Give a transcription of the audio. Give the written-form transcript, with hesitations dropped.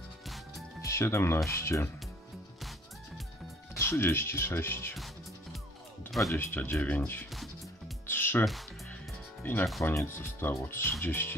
17, 36, 29, 3 i na koniec zostało 30.